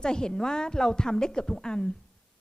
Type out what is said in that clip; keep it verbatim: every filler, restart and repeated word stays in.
จะเห็นว่าเราทำได้เกือบทุกอัน